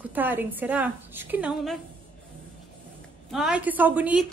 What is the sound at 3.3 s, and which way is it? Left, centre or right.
Speech, centre.